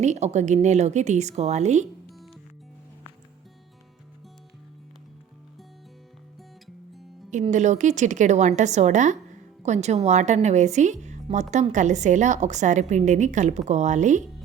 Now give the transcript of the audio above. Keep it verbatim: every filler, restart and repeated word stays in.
ఒక గిన్నెలోకి తీసుకోవాలి. ఇందులోకి చిటికెడు వంట సోడా, కొంచెం వాటర్ని వేసి మొత్తం కలిసేలా ఒకసారి పిండిని కలుపుకోవాలి.